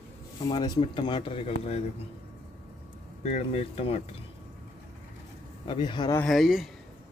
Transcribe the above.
हमारे इसमें टमाटर निकल रहे हैं, देखो पेड़ में एक टमाटर अभी हरा है ये।